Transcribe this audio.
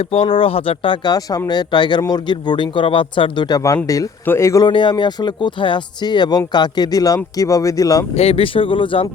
15,000 টাকা। সামনে টাইগার মুরগির ব্রুডিং করা বাচ্চার দুইটা বান্ডিল। তো এগুলো নিয়ে আমি আসলে কোথায় আসছি এবং কাকে দিলাম, কিভাবে দিলাম, এই বিষয়গুলো জানতে।